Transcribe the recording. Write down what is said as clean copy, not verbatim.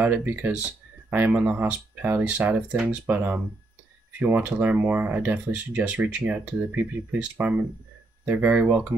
It because I am on the hospitality side of things, but if you want to learn more, I definitely suggest reaching out to the Peabody Police Department. They're very welcome.